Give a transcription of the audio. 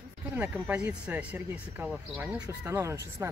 Скульптурная композиция Сергей Соколов и Ванюша установлена 16